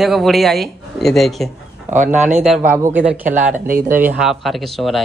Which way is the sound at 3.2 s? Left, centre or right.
Right.